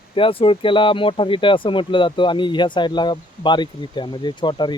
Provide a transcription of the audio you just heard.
त्या सुळक्याला मोठा रिट्या असं म्हटलं जातं आणि ह्या साईडला बारीक रिट्या म्हणजे छोटा.